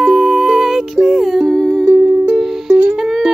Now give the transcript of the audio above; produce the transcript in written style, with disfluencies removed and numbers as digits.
Take me in.